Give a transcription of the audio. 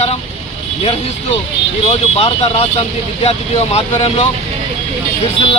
నిరసిస్తూ ఈరోజు భారత రాష్ట్ర సమితి విద్యార్థి విభాగం ఆధ్వర్యంలో సిరిసిల్ల.